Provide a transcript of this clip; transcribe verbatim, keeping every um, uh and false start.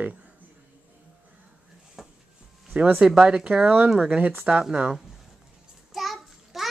So you wanna say bye to Carolyn? We're gonna hit stop now. Stop.